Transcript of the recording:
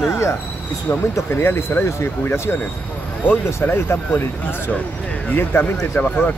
Medida es un aumento general de salarios y de jubilaciones. Hoy los salarios están por el piso. Directamente el trabajador.